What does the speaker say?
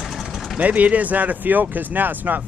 Maybe it is out of fuel because now it's not